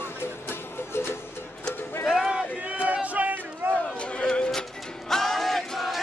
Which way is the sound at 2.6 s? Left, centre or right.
Right.